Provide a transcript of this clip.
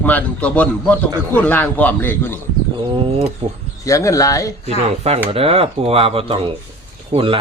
มาหนึ่งตัวบนบ่ต้องไปคูณล่างพร้อมเลขอยู่นี่ โอ้ปู เสียเงินหลาย พี่น้องฟังเอาเด้อปูว่าบ่ต้องคูณ